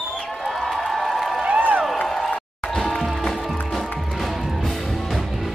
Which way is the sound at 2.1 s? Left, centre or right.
Centre.